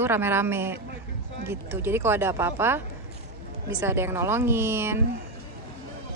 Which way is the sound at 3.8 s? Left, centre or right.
Centre.